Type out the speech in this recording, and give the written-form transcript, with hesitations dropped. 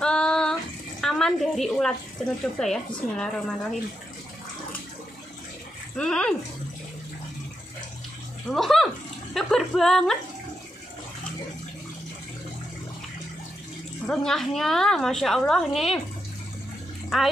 Aman dari ulat. Kita coba ya. Bismillahirrahmanirrahim. Wah, seger banget. Renyahnya, Masya Allah nih.